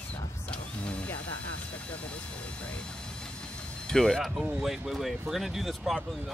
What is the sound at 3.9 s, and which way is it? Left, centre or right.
Speech, centre.